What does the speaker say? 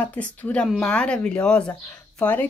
Uma textura maravilhosa, fora